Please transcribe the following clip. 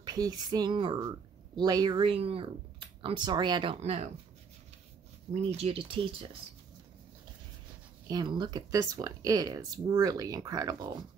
Piecing or layering, or I'm sorry, I don't know. We need you to teach us. And look at this one. It is really incredible.